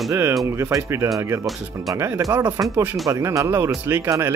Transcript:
வந்து உங்களுக்கு 5 speed gear box use பண்ணுறாங்க. இந்த காரோட ஃப்ரண்ட் போர்ஷன் பார்த்தீங்கன்னா நல்ல ஒரு ஸ்லீக்கான.